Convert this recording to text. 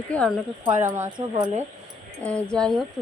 অনেকে খয়রা মাছও বলে। যাই হোক।